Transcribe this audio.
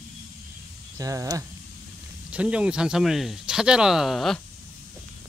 자, 천종산삼을 찾아라.